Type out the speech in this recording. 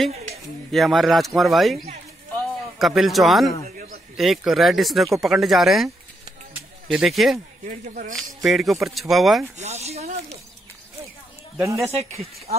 ये हमारे राजकुमार भाई कपिल चौहान एक रेड स्नेक को पकड़ने जा रहे हैं। ये देखिए पेड़ के ऊपर छुपा हुआ है। डंडे से।